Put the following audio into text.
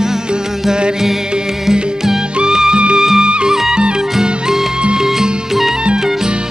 गरे।